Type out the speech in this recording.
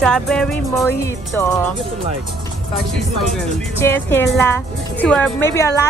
Strawberry mojito. It's actually so good. Cheers, Kayla. To our maybe our last.